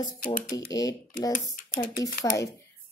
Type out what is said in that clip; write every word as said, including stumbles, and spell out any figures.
Forty eight plus thirty five.